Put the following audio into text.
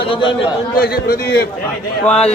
5,085 Pradeep. 5.